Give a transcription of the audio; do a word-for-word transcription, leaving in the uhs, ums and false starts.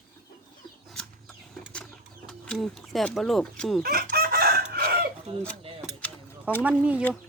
อืมแซ่บบ่ลูกอืม อืม ของมันมีอยู่